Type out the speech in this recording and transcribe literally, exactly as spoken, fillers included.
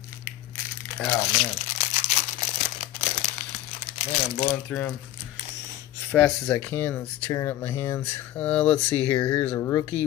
Oh, man. Man, I'm blowing through them as fast as I can. It's tearing up my hands. Uh, let's see here. Here's a rookie.